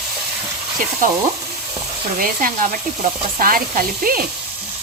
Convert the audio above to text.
చితకవు. ఇప్పుడు వేసాం కాబట్టి ఇప్పుడు ఒక్కసారి కలిపి.